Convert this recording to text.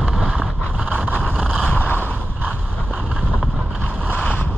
(no speech)